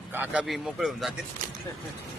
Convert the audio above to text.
काका बी मोकळे होऊन जातील.